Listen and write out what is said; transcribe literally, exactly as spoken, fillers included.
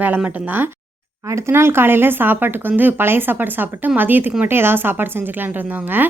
வேலை மட்டும்தான். அடுத்த நாள் காலையில் சாப்பாட்டுக்கு வந்து பழைய சாப்பாடு சாப்பிட்டு மதியத்துக்கு மட்டும் ஏதாவது சாப்பாடு செஞ்சுக்கலான் இருந்தோங்க.